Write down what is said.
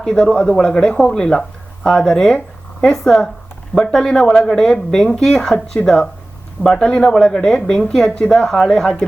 ಹಾಕಿದರೂ ಅದು ಒಳಗಡೆ ಹೋಗಲಿಲ್ಲ. ಆದರೆ ಎಸ್, ಬಟ್ಟಲಿನ ಒಳಗಡೆ ಬೆಂಕಿ ಹಚ್ಚಿದ ಹಾಳೆ ಹಾಕಿದ.